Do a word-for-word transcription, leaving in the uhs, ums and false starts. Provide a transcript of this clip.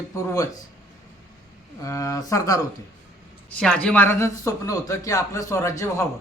पूर्वज अं, सरदार होते. शहाजी महाराजांचं स्वप्न होतं की आपलं स्वराज्य व्हावं.